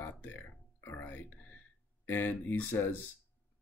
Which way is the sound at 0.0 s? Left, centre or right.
Left.